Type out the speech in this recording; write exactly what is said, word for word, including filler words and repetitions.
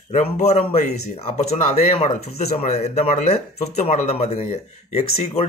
ரொம்ப ரொம்ப ஈஸி. அப்போ சொன்ன அதே model fifth some. எந்த model? Fifth model தான் பார்த்துக்கோங்க. X equal.